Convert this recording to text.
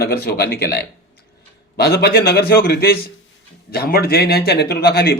नगरसेवकांनी केला आहे. भाजपाचे नगरसेवक रितेश झांबड जैन यांच्या नेतृत्वाखाली.